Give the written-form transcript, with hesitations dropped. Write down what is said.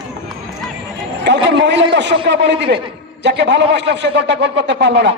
কালকে মহিলা দর্শকরা বলে দিবে, যাকে ভালোবাসলাম সে দলটা গোল করতে পারলো না।